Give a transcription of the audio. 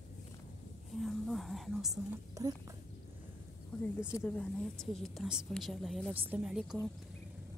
يلا احنا وصلنا الطريق، غادي نجلسو دابا هنايا حتى يجي ال transport ان شاء الله. يلا بسلام عليكم.